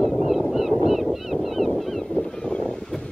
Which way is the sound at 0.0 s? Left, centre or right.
Centre.